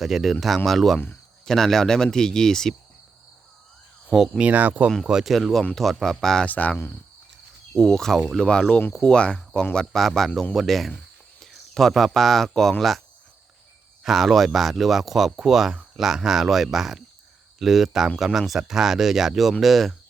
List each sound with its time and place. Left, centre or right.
0.0 s speech: centre
0.9 s speech: left
1.5 s speech: centre
4.4 s speech: right
5.2 s speech: centre
6.4 s speech: left
7.8 s speech: centre
9.1 s speech: left
9.7 s speech: centre
14.0 s speech: centre